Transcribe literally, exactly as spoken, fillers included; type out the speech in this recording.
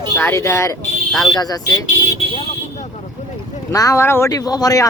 চারিধার তাল গাছ আছে। না, ওরা ওটি পরে।